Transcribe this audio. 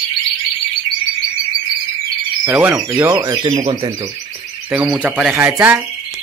Pero bueno, yo estoy muy contento. Tengo muchas parejas hechas.